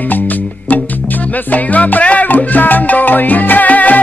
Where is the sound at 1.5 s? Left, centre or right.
Left.